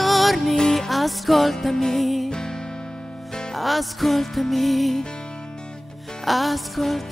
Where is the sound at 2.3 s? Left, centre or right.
Left.